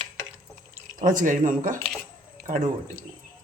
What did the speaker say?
തിളച്ച് കഴിയുമ്പോൾ നമുക്ക് കടുക് പൊട്ടിക്കണം.